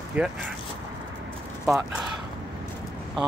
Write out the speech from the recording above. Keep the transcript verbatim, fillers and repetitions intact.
Yet, but.